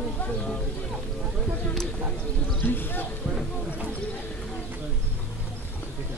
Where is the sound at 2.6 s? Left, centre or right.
Left.